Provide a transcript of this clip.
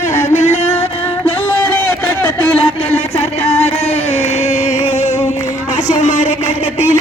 ഞങ്ങളെ കട്ടത്തിലാക്കല്ലേ സർക്കാരേ, ആശമാരെ കട്ടത്തില.